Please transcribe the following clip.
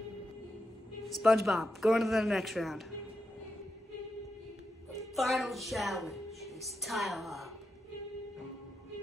SpongeBob, going to the next round. The final challenge is Tile Hop.